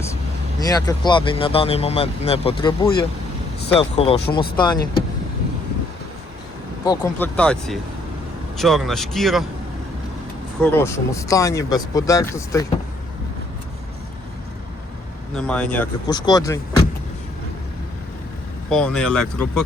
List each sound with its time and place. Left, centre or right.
0.6 s speech: centre
6.8 s speech: centre
10.6 s speech: centre
15.4 s speech: centre
18.7 s speech: centre